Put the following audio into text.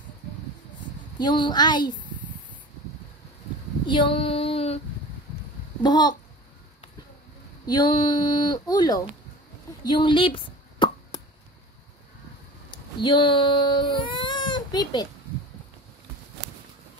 Yung eyes. Yung buhok. Yung ulo. Yung lips. Yung pipit.